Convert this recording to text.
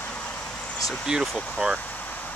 It's a beautiful car.